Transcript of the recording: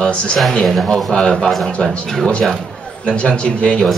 13年，然后发了8张专辑，我想能像今天有。